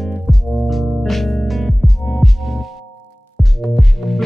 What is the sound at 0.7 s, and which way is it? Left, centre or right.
Music, centre.